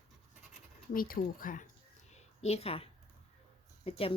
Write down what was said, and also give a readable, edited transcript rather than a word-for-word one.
ไม่ถูกค่ะ นี่ค่ะ มันจะ